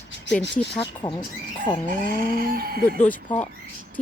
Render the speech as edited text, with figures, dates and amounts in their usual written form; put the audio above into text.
เป็นที่พักของ โดยเฉพาะ